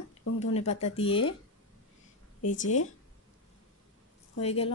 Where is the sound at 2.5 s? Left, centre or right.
Left.